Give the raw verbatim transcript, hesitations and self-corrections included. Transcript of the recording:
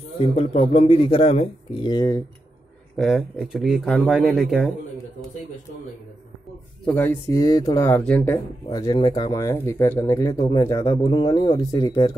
Simple problem भी दिख रहा है हमें कि ये है, एक्चुअली ये खान भाई ने लेके आए। तो गाइस ये थोड़ा अर्जेंट है, अर्जेंट में काम आया है रिपेयर करने के लिए, तो मैं ज़्यादा बोलूँगा नहीं और इसे रिपेयर।